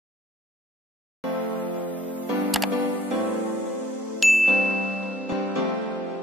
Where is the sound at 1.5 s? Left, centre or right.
Left.